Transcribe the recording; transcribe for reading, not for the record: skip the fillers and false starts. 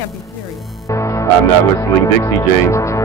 Can't be serious. I'm not whistling Dixie, Jane.